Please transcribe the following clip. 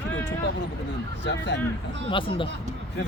족밥으로 부르는 짝스 아닙니까? 맞습니다. 그래서.